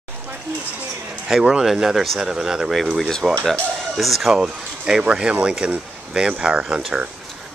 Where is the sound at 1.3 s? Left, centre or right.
Centre.